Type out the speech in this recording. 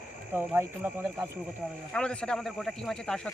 তো ভাই, তোমরা তোমাদের কাজ শুরু করতে পারবে। আমাদের সাথে আমাদের গোটা টিম আছে, তার সাথে।